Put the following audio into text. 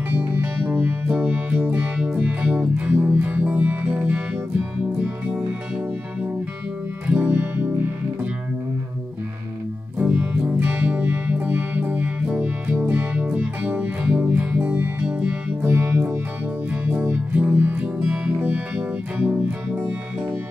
(no speech)